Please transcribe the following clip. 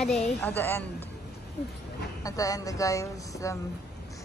At the end. At the end, the guy who's